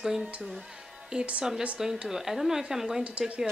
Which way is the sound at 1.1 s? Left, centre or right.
Right.